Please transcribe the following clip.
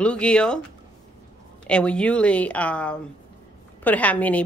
Bluegill, and we usually put how many